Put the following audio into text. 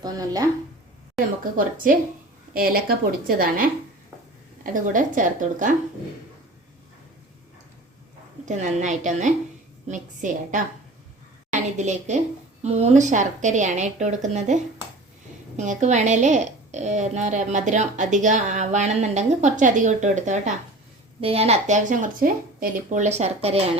കുഴപ്പമൊന്നുമില്ല. നമുക്ക് കുറച്ച് ഏലക്ക പൊടിച്ചതാണ്, അതുകൂടെ ചേർത്ത് കൊടുക്കാം. ഇത് നന്നായിട്ടൊന്ന് മിക്സ് ചെയ്യാം കേട്ടോ. ഞാനിതിലേക്ക് 3 ശർക്കരയാണ് ഇട്ട് കൊടുക്കുന്നത്. നിങ്ങൾക്ക് വേണേൽ എന്താ പറയുക, മധുരം അധികം ആവണമെന്നുണ്ടെങ്കിൽ കുറച്ച് അധികം ഇട്ട് കൊടുത്തോ കേട്ടോ. ഇത് ഞാൻ അത്യാവശ്യം കുറച്ച് വലിപ്പമുള്ള ശർക്കരയാണ്.